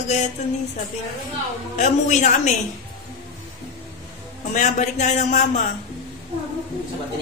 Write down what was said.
Ganito ni, sabi niya. Ay, umuwi na kami. Mamaya balik na rin ng mama.